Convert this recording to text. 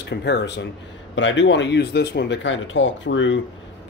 Comparison, but I do want to use this one to kind of talk through.